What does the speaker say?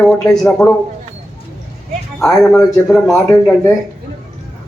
ఓట్లు వేసినప్పుడు ఆయన మనకు చెప్పిన మాట ఏంటంటే,